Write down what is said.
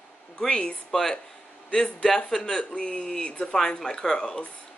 grease, but this definitely defines my curls.